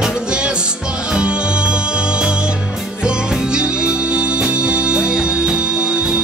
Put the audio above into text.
This love for you.